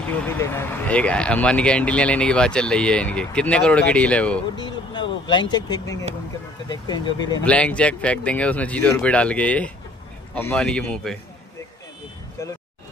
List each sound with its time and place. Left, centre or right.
0.3 s speech: centre
4.6 s speech: centre
7.4 s speech: centre